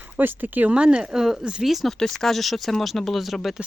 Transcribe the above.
Ось такі у мене, звісно, хтось скаже, що це можна було зробити.